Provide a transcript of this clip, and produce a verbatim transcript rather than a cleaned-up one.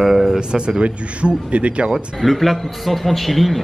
Euh, ça, ça doit être du chou et des carottes. Le plat coûte cent trente shillings.